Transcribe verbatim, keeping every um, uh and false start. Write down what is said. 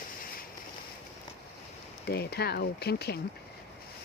แต่ถ้าเอาแข็งๆ